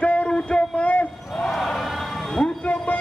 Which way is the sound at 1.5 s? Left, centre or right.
Centre.